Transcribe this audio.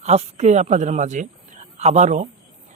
আজকে আপনাদের মাঝে আবারও